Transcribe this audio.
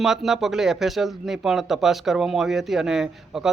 અકસ્માતના પગલે એફએસએલની પણ તપાસ કરવામાં આવી હતી અને.